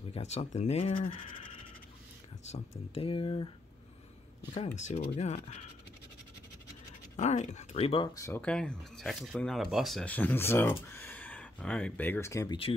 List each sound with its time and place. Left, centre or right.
0.1 s speech: left
2.9 s speech: left
4.7 s speech: left
7.2 s speech: left